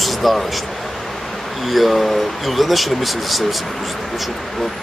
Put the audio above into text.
Създава нещо. И до ден днешен не мислех за себе си като за такъв, защото